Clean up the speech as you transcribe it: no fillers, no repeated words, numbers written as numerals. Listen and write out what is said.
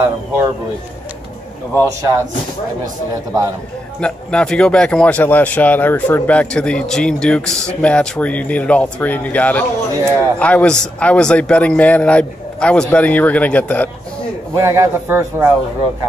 Bottom horribly. Of all shots, I missed it at the bottom. Now, if you go back and watch that last shot, I referred back to the Gene Dukes match where you needed all three and you got it. Yeah. I was a betting man, and I was betting you were going to get that. When I got the first one, I was real confident.